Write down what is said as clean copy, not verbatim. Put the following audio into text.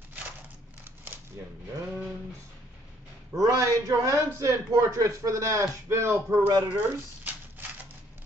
Young Guns. Ryan Johansen, portraits for the Nashville Predators.